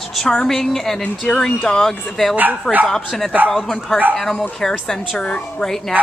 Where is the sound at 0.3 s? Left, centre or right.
Centre.